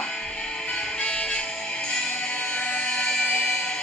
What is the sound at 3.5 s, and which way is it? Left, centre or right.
Music, left.